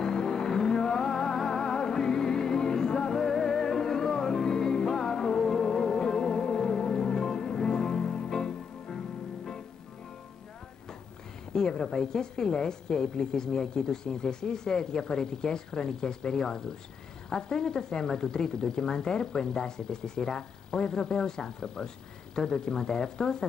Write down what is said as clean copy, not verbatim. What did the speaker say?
Μια ρίζα δέντρο Λίβανο. Οι ευρωπαϊκές φυλές και η πληθυσμιακή τους σύνθεση σε διαφορετικές χρονικές περιόδους. Αυτό είναι το θέμα του τρίτου ντοκιμαντέρ που εντάσσεται στη σειρά «Ο Ευρωπαίος Άνθρωπος». Το ντοκιμαντέρ αυτό θα